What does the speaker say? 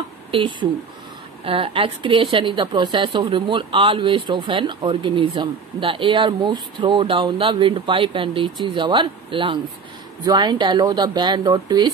tissue. Excretion is the process of remove all waste of an organism. The air moves through down the windpipe and reaches our lungs. Joint allow the bend or twist.